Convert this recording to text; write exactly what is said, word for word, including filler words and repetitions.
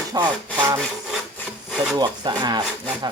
ชอบความ สะดวกสะอาดนะครับ